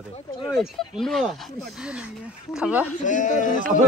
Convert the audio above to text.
Oi, Undu. Khabo.